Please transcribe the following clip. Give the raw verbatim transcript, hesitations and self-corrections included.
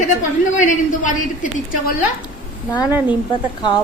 খেতে পছন্দ করি না, কিন্তু বাড়ি একটু খেতে ইচ্ছা করলো। না না, নিম পাতা খাওয়া।